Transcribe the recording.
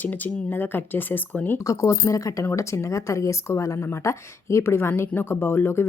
చిన్న చిన్నగా కట్ చేసేసుకొని ఒక కొత్తిమీర కట్టను కూడా చిన్నగా తరిగేసుకోవాలన్నమాట. ఇప్పుడు ఇవన్నిటిని ఒక బౌల్లోకి.